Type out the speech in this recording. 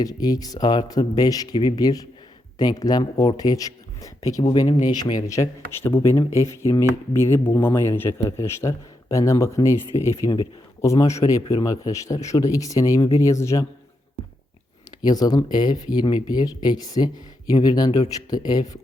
X artı 5 gibi bir denklem ortaya çıktı. Peki bu benim ne işime yarayacak? İşte bu benim F21'i bulmama yarayacak arkadaşlar. Benden bakın ne istiyor? F21. O zaman şöyle yapıyorum arkadaşlar. Şurada x yerine 21 yazacağım. Yazalım. F21 eksi 21'den 4 çıktı. F.